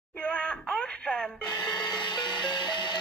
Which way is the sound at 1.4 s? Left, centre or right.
Left.